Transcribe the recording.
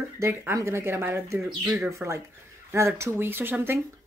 I'm gonna get them out of the brooder for like another 2 weeks or something.